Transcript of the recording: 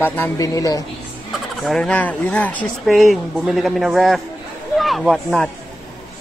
Ba't namin binili? Pero na, yun na, she's paying. Bumili kami ng ref and what not.